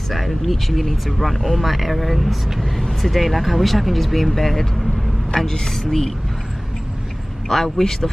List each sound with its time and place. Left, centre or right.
0.1 s speech: centre
5.5 s a man's voice: centre
7.4 s a man's voice: centre